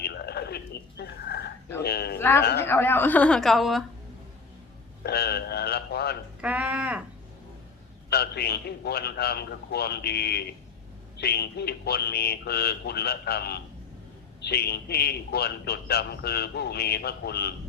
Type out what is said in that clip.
ละ เออ ลาไม่เอาแล้ว เขา เออ รับพร ค่ะ แต่สิ่งที่ควรทำคือความดี สิ่งที่ควรมีคือคุณธรรม สิ่งที่ควรจดจำคือผู้มีพระคุณ